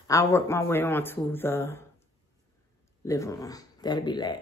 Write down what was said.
I'll work my way onto the living room. That'll be last.